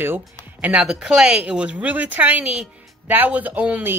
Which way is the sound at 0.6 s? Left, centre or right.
Centre.